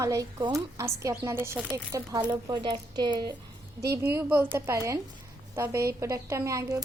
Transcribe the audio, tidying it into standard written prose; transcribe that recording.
আলাইকুম। আজকে আপনাদের সাথে একটা ভালো প্রোডাক্টের রিভিউ বলতে পারেন। তবে এই প্রোডাক্টটা আমি আগেও